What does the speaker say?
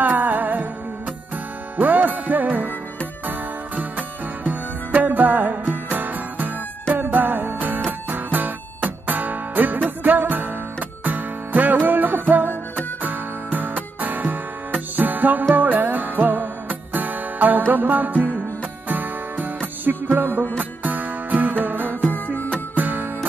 Oh, stand, stand by, stand by. If the sky that we're looking for, she tumble and fall on the mountain, she crumble to the sea.